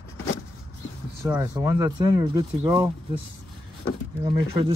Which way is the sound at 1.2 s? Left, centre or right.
Centre.